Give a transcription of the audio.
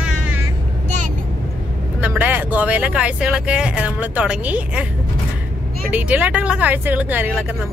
നമ്മുടെ ഗോവയിലെ കാഴ്ചകളൊക്കെ നമ്മൾ തുടങ്ങി. ഡീറ്റെയിൽ ആയിട്ടുള്ള കാഴ്ചകളും കാര്യങ്ങളൊക്കെ.